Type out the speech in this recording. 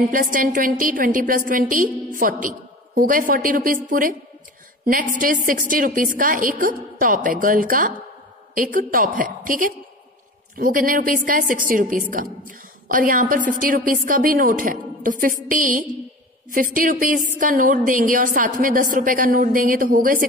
10 plus 10 20, 20 plus 20 40, हो गए 40 rupees पूरे। Next is 60 rupees का एक टॉप है, गर्ल का एक टॉप है, ठीक है, वो कितने रुपीज का है? 60 रुपीज का। और यहाँ पर 50 रुपीज का भी नोट है, तो 50 रुपीज का नोट देंगे और साथ में 10 रुपए का नोट देंगे तो हो गए।